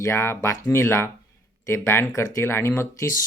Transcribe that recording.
या बातमीला ते बॅन करतील आणि मग ती.